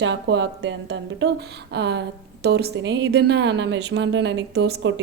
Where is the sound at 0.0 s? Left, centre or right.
Right.